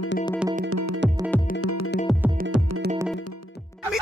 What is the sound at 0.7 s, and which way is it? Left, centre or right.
Music, right.